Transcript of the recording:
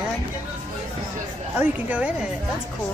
Oh, you can go in it. That's cool.